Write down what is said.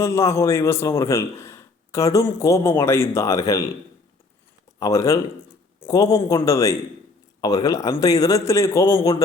ஸல்லல்லாஹு அலைஹி வஸல்லம் அவர்கள் கடும் கோபம் அடைந்தார்கள். அவர்கள் கோபம் கொண்டதை, அவர்கள் அன்றைய தினத்திலே கோபம் கொண்ட.